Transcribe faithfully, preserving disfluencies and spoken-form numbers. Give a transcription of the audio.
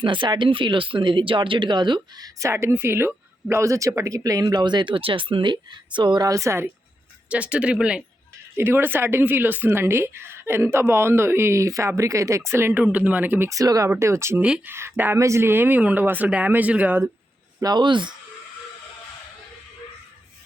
Satin feel వస్తుంది. ఇది georgette కాదు, satin feel. Blouse వచ్చేప్పటికి ప్లెయిన్ బ్లౌజ్ అయితే వచ్చేస్తుంది. So overall sari just triple nine. ఇది కూడా సాటిన్ ఫీల్ వస్తుందండి. ఎంత బాగుందో ఈ ఫ్యాబ్రిక్ అయితే, ఎక్సలెంట్ ఉంటుంది మనకి. మిక్స్లో కాబట్టి వచ్చింది. డ్యామేజ్లు ఏమీ ఉండవు అసలు, డ్యామేజ్లు కాదు. బ్లౌజ్.